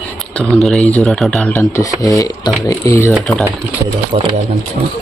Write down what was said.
তো বন্ধুরা এই জোড়াটাও ডাল টানতেছে, তারপরে এই জোড়াটাও ডাল টানতেছে, দেখো কত ডাল টানছে।